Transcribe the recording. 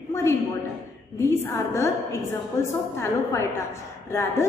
marine water. These are the examples of Thallophyta. Rather